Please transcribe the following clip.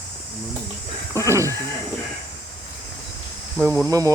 มือหมุน มือหมุนมือหมุน